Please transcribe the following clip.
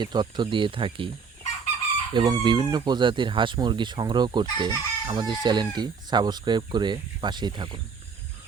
তথ্য দিয়ে থাকি এবং বিভিন্ন প্রজাতির হাঁস মুরগি সংগ্রহ করতে আমাদের চ্যানেলটি সাবস্ক্রাইব করে পাশেই থাকুন।